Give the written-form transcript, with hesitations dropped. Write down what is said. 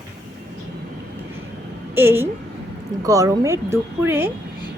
এই গরমের দুপুরে।